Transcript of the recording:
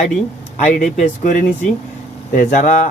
ID page করে নিছি। তো যারা।